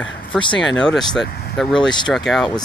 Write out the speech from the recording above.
First thing I noticed that really struck out was